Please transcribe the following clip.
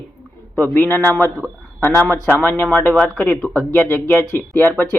તો બિન અનામત, અનામત સામાન્ય માટે વાત કરીએ તો 11 જગ્યા છે. ત્યાર પછી.